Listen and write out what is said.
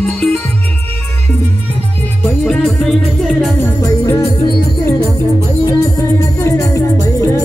Para.